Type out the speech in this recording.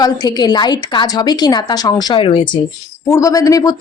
থেকে লাইট কাজ হবে কিনা তা সংশয় রয়েছে। পূর্ব মেদিনীপুর।